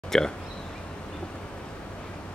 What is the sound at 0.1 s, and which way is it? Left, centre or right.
Speech, centre.